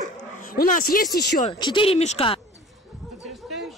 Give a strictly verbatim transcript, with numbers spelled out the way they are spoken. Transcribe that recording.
У нас есть еще четыре мешка.